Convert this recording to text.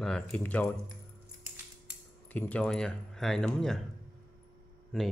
Là kim chôi, kim chôi nha, hai núm nha. Này.